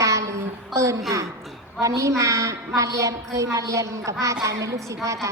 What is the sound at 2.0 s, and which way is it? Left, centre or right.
A woman's voice, right.